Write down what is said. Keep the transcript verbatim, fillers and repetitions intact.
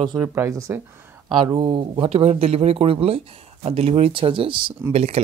ওচৰি প্ৰাইচ আছে আৰু গুৱাহাটীৰ বাহিৰত ডেলিভাৰী কৰিবলৈ ডেলিভাৰী চাৰ্জেছ বেলেগকৈ।